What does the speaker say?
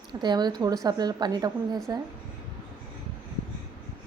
आता यामध्ये थोडंसं आपल्याला पाणी टाकून घ्यायचं आहे.